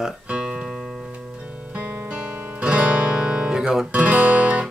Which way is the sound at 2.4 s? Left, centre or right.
Right.